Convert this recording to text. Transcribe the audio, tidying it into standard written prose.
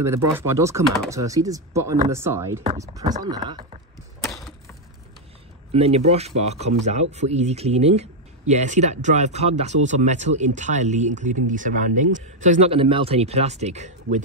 The brush bar does come out, so see this button on the side, just press on that, and then your brush bar comes out for easy cleaning. Yeah, see that drive cog? That's also metal entirely, including the surroundings. So it's not going to melt any plastic with